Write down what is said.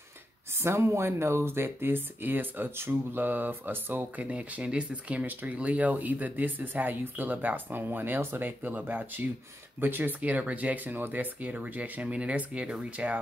Someone knows that this is a true love, a soul connection. This is chemistry. Leo, either this is how you feel about someone else or they feel about you. But you're scared of rejection or they're scared of rejection, meaning they're scared to reach out.